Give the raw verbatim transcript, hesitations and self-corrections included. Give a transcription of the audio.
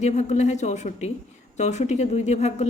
দিয়ে ভাগ করলে হয় চৌষট্টি, চৌষট্টিকে দুই দিয়ে ভাগ করলে।